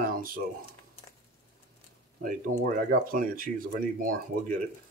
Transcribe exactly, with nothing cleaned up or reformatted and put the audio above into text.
So, hey, don't worry, I got plenty of cheese. If I need more, we'll get it.